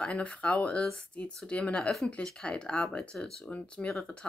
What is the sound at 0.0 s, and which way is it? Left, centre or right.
Speech, centre.